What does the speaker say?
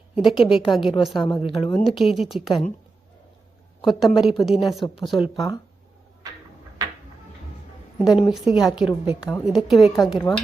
ಇದಕ್ಕೆ ಬೇಕಾಗಿರುವ ಸಾಮಗ್ರಿಗಳು: 1 ಕೆಜಿ ಚಿಕನ್, ಕೊತ್ತಂಬರಿ ಪುದೀನ ಸೊಪ್ಪು ಸ್ವಲ್ಪ. ಇದನ್ನು ಮಿಕ್ಸಿಗೆ ಹಾಕಿ ರುಬ್ಬಬೇಕು. ಇದಕ್ಕೆ ಬೇಕಾಗಿರುವ.